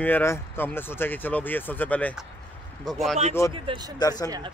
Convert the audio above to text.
Year है, तो हमने सोचा कि चलो भैया सबसे पहले भगवान जी को दर्शन।